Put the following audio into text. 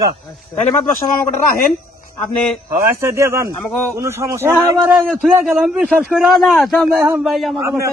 তাহলে মাতবর সাহেব আমাকে রাখেন আপনি। আচ্ছা দিয়ে যান, আমাকে কোনো সমস্যা নাই। এবারে থুয়ে গেলাম, বিশ্বাস করে না ভাই আমাকে।